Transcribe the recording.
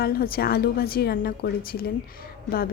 হচ্ছে আলু ভাজি রান্না করেছিলেন ভাবি।